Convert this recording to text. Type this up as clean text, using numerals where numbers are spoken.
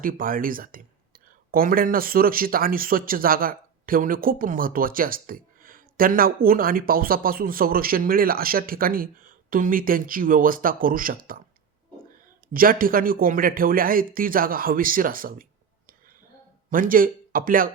पाळली जाते. कोंबड्यांना सुरक्षित आणि स्वच्छ जागा ठेवणे खूप महत्त्वाचे असते. त्यांना ऊन आणि पावसापासून संरक्षण मिळेल अशा ठिकाणी तुम्ही त्यांची व्यवस्था करू शकता. ज्या ठिकाणी कोंबड्या ठेवल्या आहेत ती जागा हवेशीर असावी, म्हणजे आपल्या.